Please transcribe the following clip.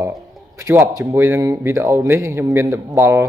ភ្ជាប់ជាមួយនឹងវីដេអូនេះខ្ញុំមានដំបល់។